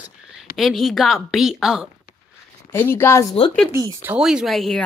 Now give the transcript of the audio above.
And he got beat up. And you guys, look at these toys right here.